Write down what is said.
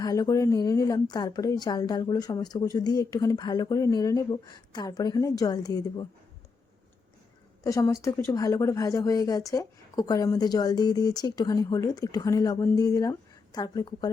ভালো করে নেড়ে নিলাম। তারপরে ওই চাল ডালগুলো সমস্ত কিছু দিয়ে একটুখানি ভালো করে নেড়ে নেব। তারপরে এখানে জল দিয়ে দেবো। তো সমস্ত কিছু ভালো করে ভাজা হয়ে গেছে। কুকারের মধ্যে জল দিয়ে দিয়েছি, একটুখানি হলুদ, একটুখানি লবণ দিয়ে দিলাম। তারপরে কুকার।